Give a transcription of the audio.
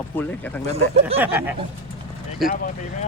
พูดเล่นกันทั้งนั้นแหละ ปกติไหม